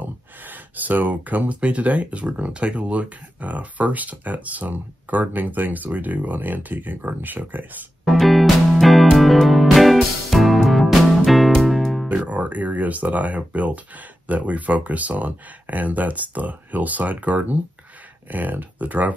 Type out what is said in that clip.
So come with me today as we're going to take a look first at some gardening things that we do on Antique and Garden Showcase. There are areas that I have built that we focus on, and that's the hillside garden and the driveway.